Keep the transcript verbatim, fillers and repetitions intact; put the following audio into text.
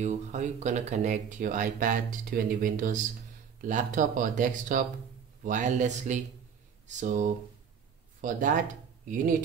How you gonna connect your iPad to any Windows laptop or desktop wirelessly. So for that you need